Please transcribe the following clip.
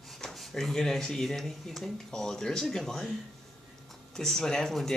Are you gonna actually eat any, you think? Oh, there's a good one. This is what happened when